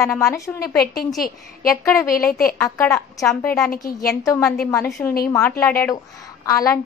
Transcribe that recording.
తన మనుషుల్ని పెట్టించి ఎక్కడ వీలైతే అక్కడ చంపేయడానికి ఎంతోమంది మనుషుల్ని మాట్లాడాడు. అలాంటి.